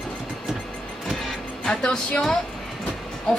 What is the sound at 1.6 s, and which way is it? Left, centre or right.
Speech, left.